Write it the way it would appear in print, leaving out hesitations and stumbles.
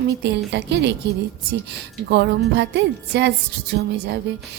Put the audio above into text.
আমি তেলটাকে রেখে দিচ্ছি, গরম ভাতে জাস্ট জমে যাবে।